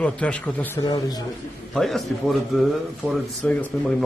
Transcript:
Teško da se realizuje. Pa jeste, pored svega smo imali.